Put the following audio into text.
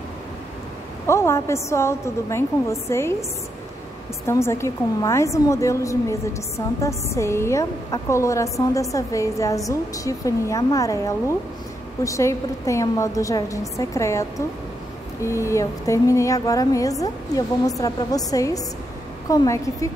Olá pessoal, tudo bem com vocês? Estamos aqui com mais um modelo de mesa de Santa Ceia. A coloração dessa vez é azul Tiffany e amarelo. Puxei para o tema do Jardim Secreto e eu terminei agora a mesa e eu vou mostrar para vocês como é que ficou.